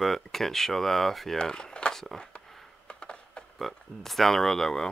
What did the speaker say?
But can't show that off yet. So, but it's down the road I will.